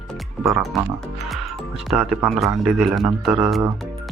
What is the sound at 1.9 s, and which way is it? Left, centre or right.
Speech, centre.